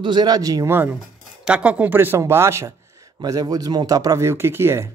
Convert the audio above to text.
Tudo zeradinho, mano. Tá com a compressão baixa, mas aí eu vou desmontar pra ver o que que é.